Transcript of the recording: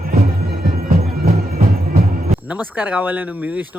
नमस्कार गावाल्यानं, मी विष्णू.